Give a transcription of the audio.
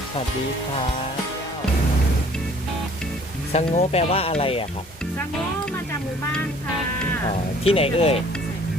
สวัสดีครับ สังโงแปลว่าอะไรอะครับ สังโงมาจากหมู่บ้านค่ะ อ๋อที่ไหนเอ่ย